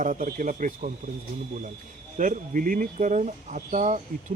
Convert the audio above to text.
12 तारखेला press conference घेऊन बोलाल. तर विलिनीकरण आता इथून.